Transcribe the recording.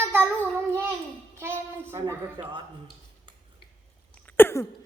ตะลู่ลงแห้งแค่มันสิ ไปไหนก็จอด.